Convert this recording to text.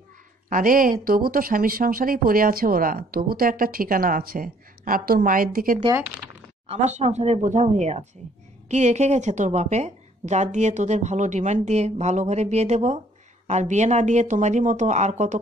আরে তবু তো স্বামীর সংসারেই পড়ে আছে ওরা, তবু তো একটা ঠিকানা আছে। আর তোর মায়ের দিকে দেখ, আমার সংসারের বোঝা হয়ে আছে। কি রেখে গেছে তোর বাপে, যা দিয়ে তোদের ভালো ডিমান্ড দিয়ে ভালো ঘরে বিয়ে দেব? আর বিয়ে না দিয়ে তোমারই মতো আর কত।